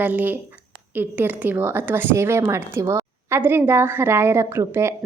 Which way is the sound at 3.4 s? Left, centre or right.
Right.